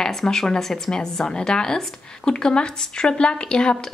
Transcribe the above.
Erstmal schon, dass jetzt mehr Sonne da ist. Gut gemacht, Striplack. Ihr habt